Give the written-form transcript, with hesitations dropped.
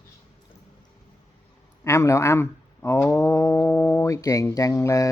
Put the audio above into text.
อ้ำแล้วอ้ำโอ้ยเก่งจังเล